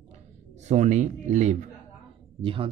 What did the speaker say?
Soni live. जी हाँ।